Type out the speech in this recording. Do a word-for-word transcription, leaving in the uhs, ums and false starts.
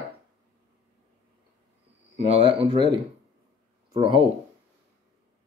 Now that one's ready for a hole.